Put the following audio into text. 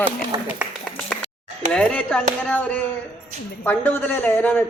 ലേനയായിട്ട് അങ്ങനെ ഒരു പണ്ട് മുതലേ ലേനാണ്.